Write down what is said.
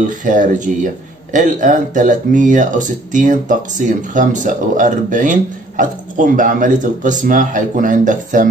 الخارجية. الآن 360 تقسيم 45، هتقوم بعملية القسمة، هيكون عندك.